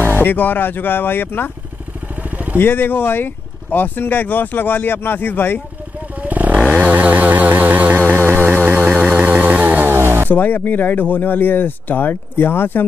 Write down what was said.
एक और आ चुका है भाई अपना, ये देखो भाई ऑस्टिन का एग्जॉस्ट लगवा लिया अपना आशीष भाई। तो भाई अपनी राइड होने वाली है स्टार्ट। यहाँ से हम।